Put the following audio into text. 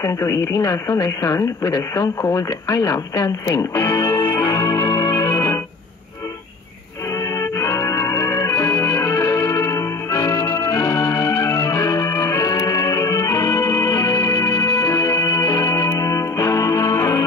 To Irina Someșan with a song called I Love Dancing.